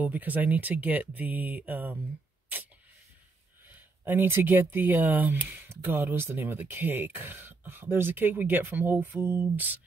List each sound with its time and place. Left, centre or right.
0.0 s speech: right
3.6 s speech: right